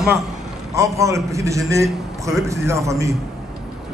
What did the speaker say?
On prend le petit déjeuner, premier petit déjeuner en famille.